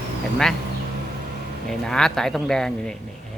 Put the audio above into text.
เห็นไหม นี่นะสายทองแดงอยู่นี่นี่